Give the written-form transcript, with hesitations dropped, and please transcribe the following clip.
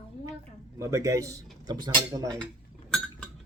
Bye bye guys. Tapos na kami kumain.